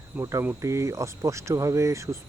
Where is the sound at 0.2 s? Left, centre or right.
Right.